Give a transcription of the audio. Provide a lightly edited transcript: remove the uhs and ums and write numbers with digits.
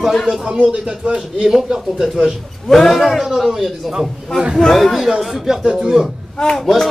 Parler de notre amour des tatouages. Et montre-leur ton tatouage. Ouais. Non, non, non, non, il y a des enfants. Ouais, lui, il a un super tatou. Moi,